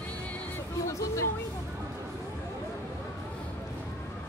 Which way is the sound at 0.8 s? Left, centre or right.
Left.